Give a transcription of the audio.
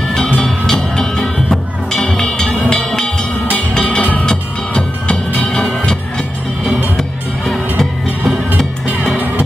(no speech)